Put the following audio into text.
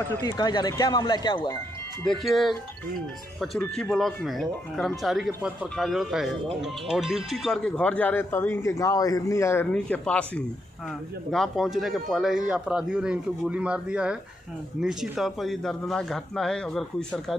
पचरुखी कहे जा रहे हैं, क्या मामला है, क्या हुआ है? देखिए, पचरुखी ब्लॉक में कर्मचारी के पद पर कार्यरत है और ड्यूटी करके घर जा रहे तभी इनके गांव अहिरनी के पास ही गांव पहुंचने के पहले ही अपराधियों ने इनको गोली मार दिया है। निश्चित तौर पर ये दर्दनाक घटना है। अगर कोई सरकारी।